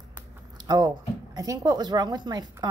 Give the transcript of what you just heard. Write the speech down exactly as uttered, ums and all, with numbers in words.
Oh, I think what was wrong with my